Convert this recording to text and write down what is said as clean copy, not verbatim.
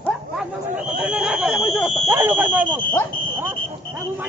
কাক মারবো?